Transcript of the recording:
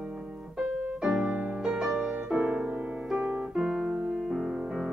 (no speech)